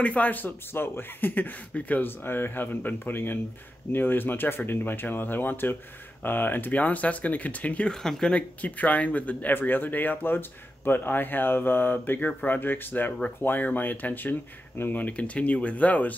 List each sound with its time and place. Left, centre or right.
0.0 s speech: centre
7.9 s speech: centre; by 16.2 s left